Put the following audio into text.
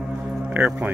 Airplane.